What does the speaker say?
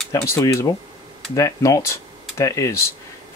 That one's still usable. That not. That is.